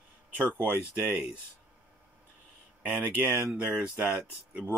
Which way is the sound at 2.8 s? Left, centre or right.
Right.